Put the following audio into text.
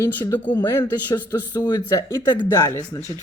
Інші документи, що стосуються, і так далі. Значить,